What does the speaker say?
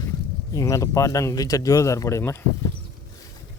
એમાં તો પાડાનું રિઝલ્ટ જોરદાર પડે એમાં.